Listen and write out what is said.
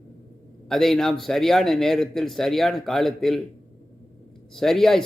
அதை நாம் சரியான நேரத்தில், சரியான காலத்தில் சரியாய்.